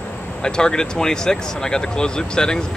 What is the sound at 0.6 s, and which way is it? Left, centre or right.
Speech, centre.